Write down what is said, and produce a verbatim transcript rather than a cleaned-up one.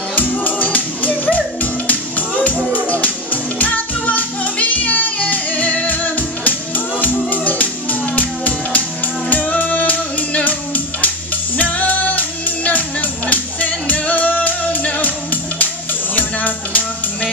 Not the one for me, yeah, yeah. No, no, no, no, no, no. Said no, no, you're not the one for me.